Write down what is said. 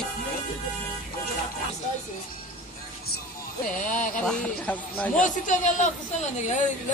মসজিদে গেল কোথায়?